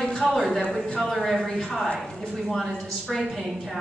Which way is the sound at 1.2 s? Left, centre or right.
Centre.